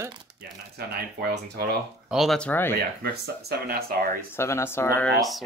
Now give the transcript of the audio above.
Yeah, it's got 9 foils in total. Oh, that's right. But yeah, 7 SRs. 7 SRs.